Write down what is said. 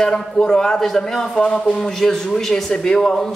Eram coroadas da mesma forma como Jesus recebeu a